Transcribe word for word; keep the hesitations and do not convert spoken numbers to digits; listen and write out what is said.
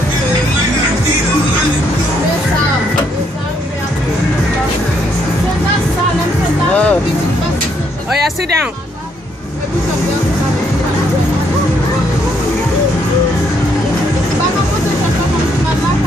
Oh. Oh yeah, sit down.